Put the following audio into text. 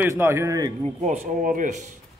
Na hian hei glucose ORS.